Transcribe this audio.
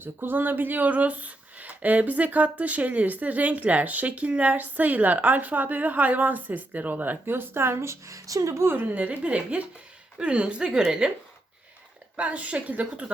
Kullanabiliyoruz. Bize kattığı şeyler ise renkler, şekiller, sayılar, alfabe ve hayvan sesleri olarak göstermiş. Şimdi bu ürünleri birebir ürünümüzde görelim. Ben şu şekilde kutudan